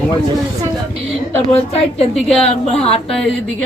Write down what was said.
তারপর 4টার দিকে একবার হাতটা এদিকে।